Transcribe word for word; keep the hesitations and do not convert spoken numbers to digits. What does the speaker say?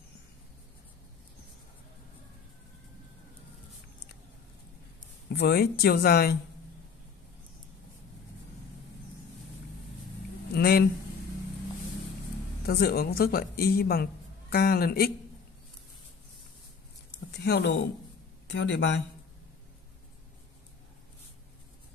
Với chiều dài nên ta dựa vào công thức là y bằng k lần x theo đồ theo đề bài.